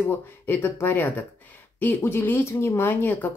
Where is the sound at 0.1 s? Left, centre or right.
Left.